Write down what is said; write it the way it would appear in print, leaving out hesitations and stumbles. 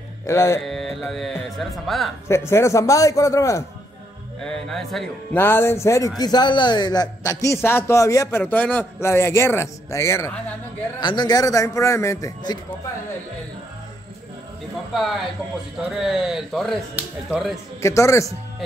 La de Cera Zambada. Cera Zambada y ¿cuál otra más? Nada en serio. Nada en serio, quizás la de quizás todavía, pero todavía no, la de guerras, la de guerra. Ah, Ando en guerra. Ando en guerra también probablemente. Sí. Mi compa, el compositor, el Torres. El Torres. ¿Qué Torres?